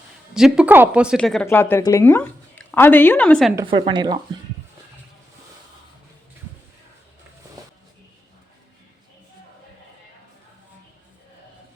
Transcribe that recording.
ஜிப்புக்கு ஆப்போசிட்டில் இருக்கிற கிளாத் இருக்கு இல்லைங்களா, அதையும் நம்ம சென்டர் ஃபோல்ட் பண்ணிடலாம்.